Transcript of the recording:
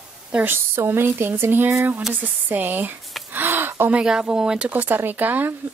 There are so many things in here. What does this say? Oh my god, when we went to Costa Rica,